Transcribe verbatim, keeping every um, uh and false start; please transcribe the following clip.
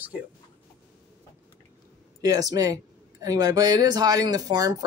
Cute. Yes, me. Anyway, but it is hiding the farm from.